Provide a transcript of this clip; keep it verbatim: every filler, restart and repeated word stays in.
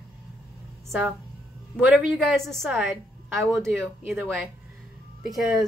So, whatever you guys decide, I will do either way. Because